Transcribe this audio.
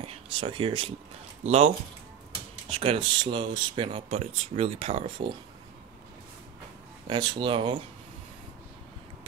So here's low. It's got a slow spin up, but it's really powerful. That's low.